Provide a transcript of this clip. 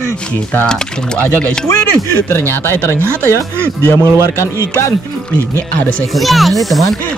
Kita tunggu aja guys. Wih, ternyata ya, dia mengeluarkan ikan. Ini ada seekor ikan lele teman.